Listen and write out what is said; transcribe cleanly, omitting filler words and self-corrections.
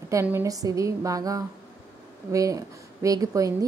10 minutes ఇది బాగా వేగిపోయింది.